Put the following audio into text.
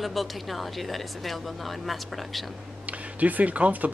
Technology that is available now in mass production. Do you feel comfortable?